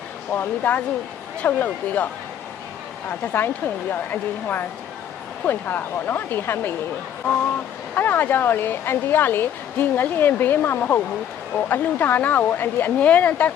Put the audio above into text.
ဟိုမိသားစုချုပ်လုပ်ပြီးတော့ဒီဇိုင်းထွင်ပြီးတော့အန်တီဟိုဖွင့်ထားတာပေါ့နော်ဒီ handmade လေး။အော်အဲ့ဒါကြတော့လေအန်တီကလေဒီငလျင်ဘေးမှမဟုတ်ဘူးဟိုအလှူဒါနကိုအန်တီအမြဲတမ်းတက်။